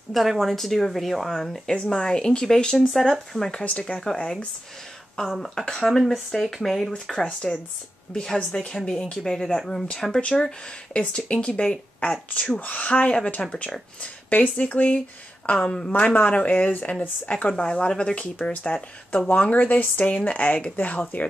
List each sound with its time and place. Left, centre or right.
0.1 s speech: centre
1.7 s speech: centre
2.9 s speech: centre
3.6 s speech: left
4.1 s speech: centre
5.8 s speech: centre
10.9 s speech: left
11.1 s speech: left
12.3 s speech: left
14.3 s speech: left
15.5 s speech: left
16.3 s speech: left
17.3 s speech: left